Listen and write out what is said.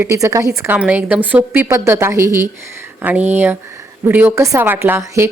तिचं काहीच काम नाही, एकदम सोपी पद्धत आहे ही. आणि व्हिडिओ कसा वाटला हे.